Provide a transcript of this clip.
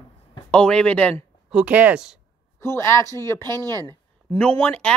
Oh, really then? Who cares? Who asked for your opinion? No one.